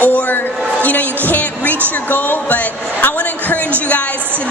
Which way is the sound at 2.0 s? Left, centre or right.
Left.